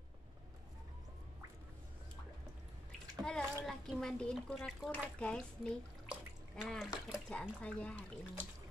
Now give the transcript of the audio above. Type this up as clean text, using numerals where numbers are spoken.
Halo, lagi mandiin kura-kura guys nih. Nah, kerjaan saya hari ini.